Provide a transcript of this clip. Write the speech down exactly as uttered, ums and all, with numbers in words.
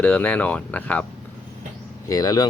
เดิมแน่นอนนะครับ โอเคแล้วเรื่อง